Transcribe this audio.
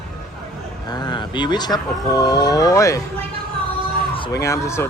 Bewitched ครับ โอ้โห สวยงามสุดๆ